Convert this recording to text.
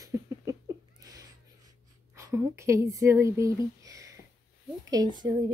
Okay, silly baby. Okay, silly.